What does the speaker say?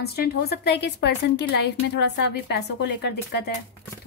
Constant. हो सकता है कि इस पर्सन की लाइफ में थोड़ा सा अभी पैसों को लेकर दिक्कत है।